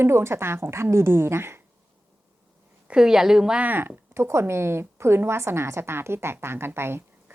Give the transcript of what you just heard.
ดวงชะตาของท่านดีๆนะ คืออย่าลืมว่าทุกคนมีพื้นวาสนาชะตาที่แตกต่างกันไป